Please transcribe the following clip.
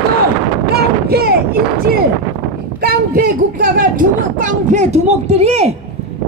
또 깡패 인질, 깡패 국가가 깡패 두목들이.